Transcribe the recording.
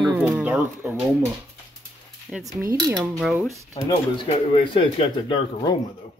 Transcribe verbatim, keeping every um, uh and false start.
Wonderful dark aroma. It's medium roast. I know, but it's got, like I said, it's got the dark aroma though.